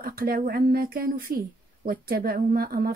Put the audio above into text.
أقلعوا عما كانوا فيه واتبعوا ما أمرت.